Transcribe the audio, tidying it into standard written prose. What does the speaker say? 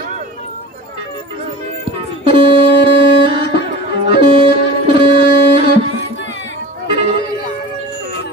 (no speech)